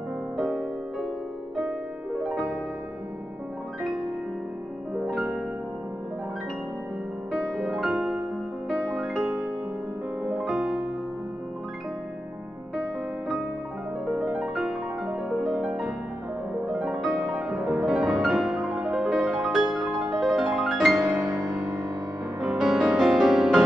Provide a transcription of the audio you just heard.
(no speech)